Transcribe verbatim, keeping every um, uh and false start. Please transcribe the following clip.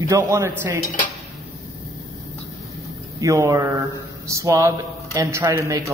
You don't want to take your swab and try to make a